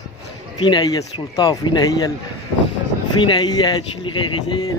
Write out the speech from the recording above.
فينا هي السلطة وفينا هي هادشي اللي.